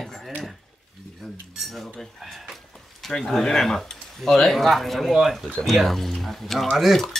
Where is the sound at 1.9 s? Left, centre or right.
Centre.